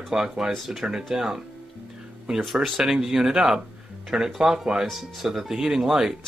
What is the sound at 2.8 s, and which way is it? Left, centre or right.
Speech, centre.